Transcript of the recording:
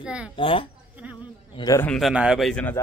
हैं? गरम तो ना है भाई, इसने।